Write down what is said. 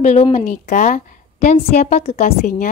Belum menikah dan siapa kekasihnya?